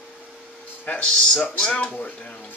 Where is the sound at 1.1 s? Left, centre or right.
Centre.